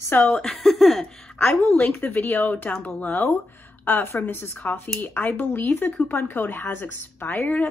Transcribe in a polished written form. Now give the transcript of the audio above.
So I will link the video down below from Mrs. Coffee. I believe the coupon code has expired.